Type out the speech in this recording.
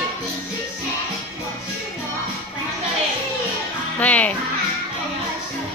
你是谁？我是我。哎。